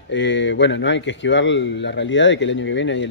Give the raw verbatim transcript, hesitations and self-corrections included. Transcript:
Eh, bueno, no hay que esquivar la realidad de que el año que viene hay